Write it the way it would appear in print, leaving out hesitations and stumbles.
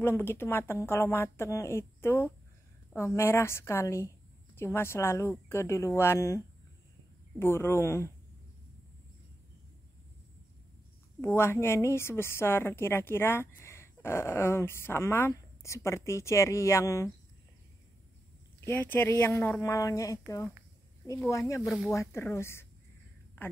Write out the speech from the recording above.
Belum begitu matang. Kalau matang itu merah sekali. Cuma selalu keduluan burung. Buahnya ini sebesar kira-kira sama seperti ceri yang, ya ceri yang normalnya itu. Ini buahnya berbuah terus.